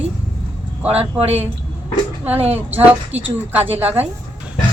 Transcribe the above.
করার পরে মানে সব কিছু কাজে লাগাই।